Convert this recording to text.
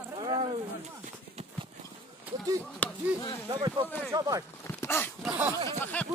شاباش۔